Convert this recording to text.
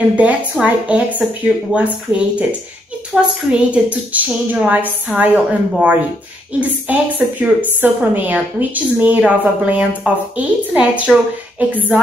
And that's why Exipure was created. It was created to change your lifestyle and body. In this Exipure supplement, which is made of a blend of 8 natural exotic